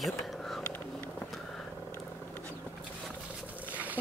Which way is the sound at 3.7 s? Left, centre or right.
Right.